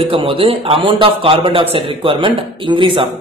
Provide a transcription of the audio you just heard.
இருக்கும் போது amount of carbon dioxide requirement increase ஆகும்.